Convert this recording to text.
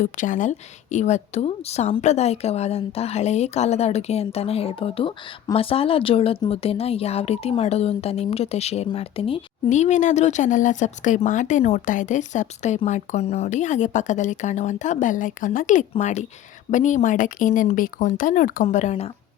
Channel. ಇವತ್ತು ಸಾಂಪ್ರದಾಯಿಕವಾದಂಥ ಹಳೆಯ ಕಾಲದ ಅಡುಗೆ ಅಂತಲೇ ಹೇಳ್ಬೋದು, ಮಸಾಲ ಜೋಳದ ಮುದ್ದೆನ ಯಾವ ರೀತಿ ಮಾಡೋದು ಅಂತ ನಿಮ್ಮ ಜೊತೆ ಶೇರ್ ಮಾಡ್ತೀನಿ. ನೀವೇನಾದರೂ ಚಾನಲ್ನ ಸಬ್ಸ್ಕ್ರೈಬ್ ಮಾಡದೆ ನೋಡ್ತಾ ಇದ್ದರೆ ಸಬ್ಸ್ಕ್ರೈಬ್ ಮಾಡ್ಕೊಂಡು ನೋಡಿ, ಹಾಗೆ ಪಕ್ಕದಲ್ಲಿ ಕಾಣುವಂಥ ಬೆಲ್ ಐಕಾನ್ನ ಕ್ಲಿಕ್ ಮಾಡಿ. ಬನ್ನಿ, ಮಾಡೋಕ್ಕೆ ಏನೇನು ಬೇಕು ಅಂತ ನೋಡ್ಕೊಂಬರೋಣ.